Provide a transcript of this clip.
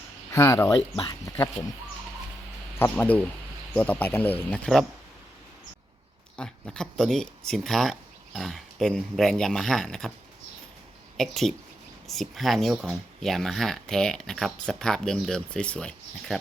500 บาทนะครับผม ครับมาดูตัวต่อไปกันเลยนะครับ อ่ะนะครับตัวนี้สินค้า เป็นแบรนด์ยามาฮ่านะครับ Active 15 นิ้วของ Yamaha แท้นะครับ สภาพเดิมๆ สวยๆ นะครับ